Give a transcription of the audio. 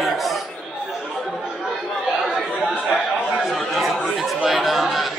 So it doesn't work its way down that.